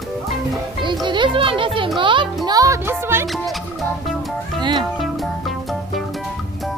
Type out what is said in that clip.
Is this one doesn't move? No, this one. Yeah.